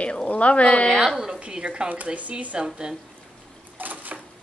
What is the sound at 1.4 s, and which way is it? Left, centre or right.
Speech, right.